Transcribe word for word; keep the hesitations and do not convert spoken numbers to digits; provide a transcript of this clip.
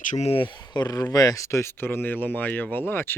Чому рве з тої сторони, ламає вала, чи